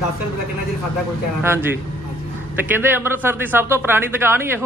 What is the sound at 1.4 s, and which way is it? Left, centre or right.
Speech, centre.